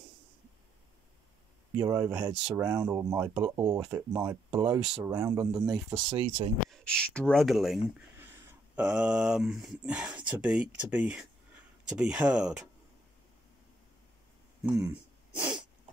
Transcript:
Your overhead surround, or my below surround underneath the seating, struggling to be heard.